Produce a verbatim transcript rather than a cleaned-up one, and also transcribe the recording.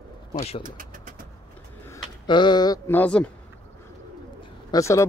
Maşallah. Ee, Nazım. Mesela.